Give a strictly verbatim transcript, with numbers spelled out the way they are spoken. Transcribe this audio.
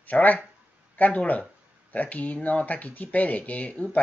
Sau đây can thu lợ ta kỳ nó ta kỳ thi bé để cái ứ.